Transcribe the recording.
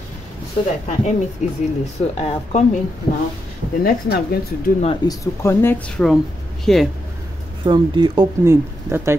so that I can hem it easily. So I have come in now. The next thing I'm going to do now is to connect from here, from the opening that I